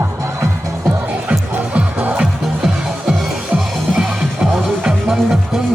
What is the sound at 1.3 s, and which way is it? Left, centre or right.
Music, right.